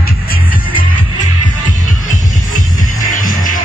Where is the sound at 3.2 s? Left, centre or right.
Left.